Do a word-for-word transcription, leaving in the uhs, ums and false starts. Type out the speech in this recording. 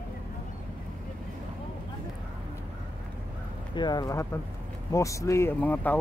Kaya lahat ng, mostly ang mga tao.